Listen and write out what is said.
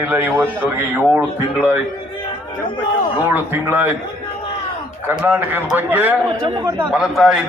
ಇಲ್ಲ. ಇವತ್ತವರೆಗೆ 7 ತಿಂಗಳಾಯ್ತು, 7 ತಿಂಗಳಾಯ್ತು. ಕರ್ನಾಟಕದ ಬಗ್ಗೆ ಮಲತಾಯಿ.